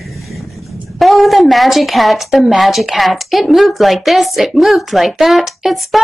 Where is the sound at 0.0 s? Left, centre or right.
Centre.